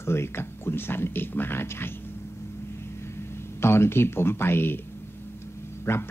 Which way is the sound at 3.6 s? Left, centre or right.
Left.